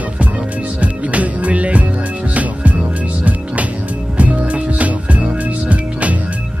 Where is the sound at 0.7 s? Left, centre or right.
Right.